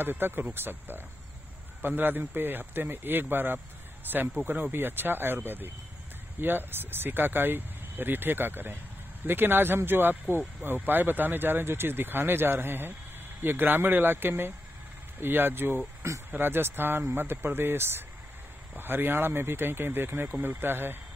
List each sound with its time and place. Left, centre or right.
0.0 s speech: right